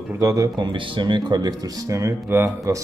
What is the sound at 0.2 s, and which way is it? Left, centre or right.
Speech, right.